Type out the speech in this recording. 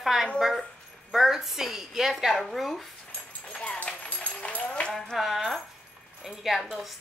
Find bird seed. Yeah, it's got a roof. Uh-huh. And you got little